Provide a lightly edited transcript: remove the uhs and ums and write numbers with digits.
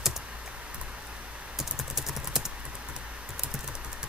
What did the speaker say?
(no speech)